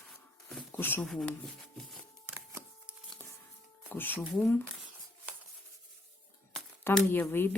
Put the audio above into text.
Кушугум. Кушугум. Там є вибір.